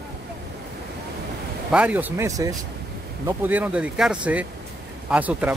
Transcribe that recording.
Varios meses no pudieron dedicarse a su trabajo.